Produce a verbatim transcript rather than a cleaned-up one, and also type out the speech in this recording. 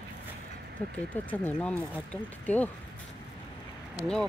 Tôi kể tôi chân nó mà ở trong tiêu. Nhau.